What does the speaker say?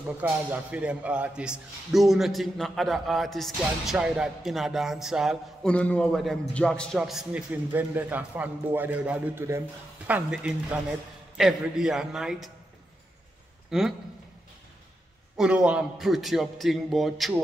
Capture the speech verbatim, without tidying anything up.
Because of them artists. Do not think no other artists can try that in a dance hall? You don't know what them jockstrap sniffing vendetta fan boy they would do to them on the internet every day and night. Hmm? You know want pretty up thing about true.